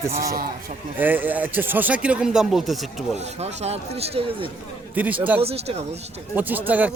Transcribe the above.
আচ্ছা, শশা কিরকম দাম বলতেছে একটু বলে? শসা 30 টাকা কেজি। 30 টাকা। 25 টাকা, 25 টাকা। 25 টাকা।